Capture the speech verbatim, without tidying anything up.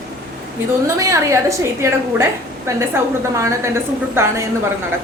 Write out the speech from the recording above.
ഇതൊന്നുമേ അറിയാതെ ശൈത്യയുടെ കൂടെ തന്റെ സൗഹൃദമാണ്, തന്റെ സുഹൃത്താണ് എന്ന് പറഞ്ഞ് നടക്കും.